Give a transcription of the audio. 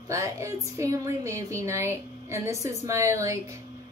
But it's family movie night, and this is my like